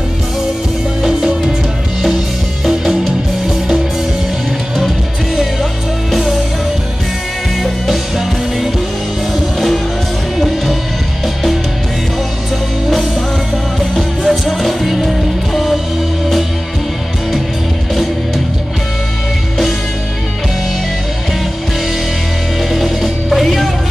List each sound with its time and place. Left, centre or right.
2.7 s music: centre
7.6 s music: centre
9.3 s music: centre
13.7 s music: centre
22.7 s music: centre